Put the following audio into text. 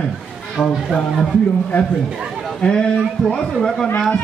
Of Freedom FM. And to also recognize